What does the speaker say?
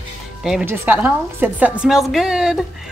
David just got home, said something smells good.